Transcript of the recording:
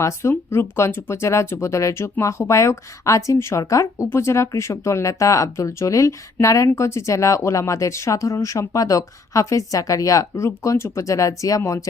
মাসুম, রূপগঞ্জ উপজেলা যুবদলের যুগ্ম আহ্বায়ক আজিম সরকার, উপজেলা কৃষক দল নেতা আব্দুল জলিল, নারায়ণগঞ্জ জেলা ওলামাদের সাধারণ সম্পাদক হাফেজ জাকারিয়া, রূপগঞ্জ উপজেলা জিয়া মঞ্চের।